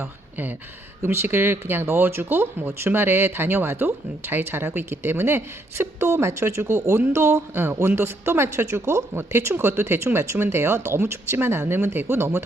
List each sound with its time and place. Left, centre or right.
0.0 s speech: right